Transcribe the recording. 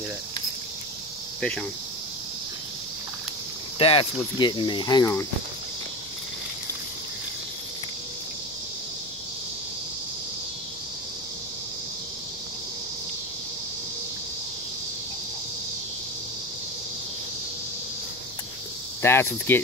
Look at that. Fish on. That's what's getting me. Hang on. That's what's getting